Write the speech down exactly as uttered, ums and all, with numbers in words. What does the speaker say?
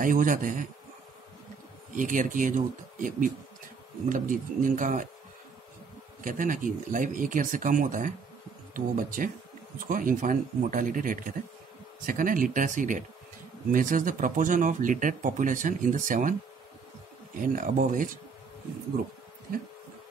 हो जाते हैं एक ईयर की जो एक भी मतलब जिनका कहते हैं ना कि लाइफ एक ईयर से कम होता है तो वो बच्चे, उसको infant mortality rate कहते हैं। सेकंड है literacy rate, measures the proportion of literate population in the seven and above age group, ठीक है।